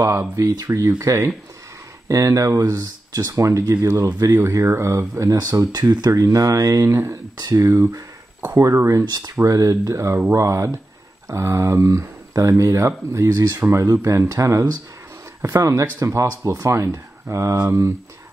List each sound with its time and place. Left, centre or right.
0.4 s speech: right
5.7 s speech: right
6.9 s speech: right
9.0 s speech: right
13.3 s speech: right
13.7 s speech: right